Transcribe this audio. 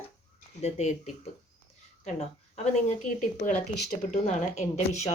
ഇത് third tip കണ്ടോ. അപ്പോൾ നിങ്ങൾക്ക് ഈ ടിപ്പുകളൊക്കെ ഇഷ്ടപ്പെട്ടു എന്നാണ് എന്റെ വിശ്വാസം.